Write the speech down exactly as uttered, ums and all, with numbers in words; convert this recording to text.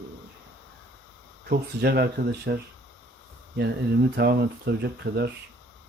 Çok sıcak arkadaşlar. Yani elimi tamamen tutabilecek kadar.